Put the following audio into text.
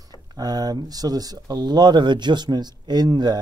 So there's a lot of adjustments in there.